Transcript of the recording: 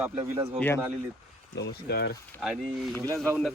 आपल्या विलास भाऊ पण आलेले आहेत. नमस्कार. आणि विलास भाऊंना.